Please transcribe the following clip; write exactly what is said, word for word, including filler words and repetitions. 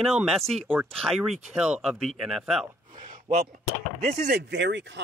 Lionel Messi or Tyreek Hill of the N F L? Well, this is a very common